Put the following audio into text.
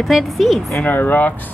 Plant the seeds. In our rocks.